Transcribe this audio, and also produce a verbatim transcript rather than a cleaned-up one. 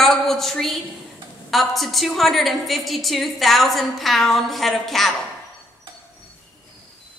Drug will treat up to two hundred fifty-two thousand pound head of cattle.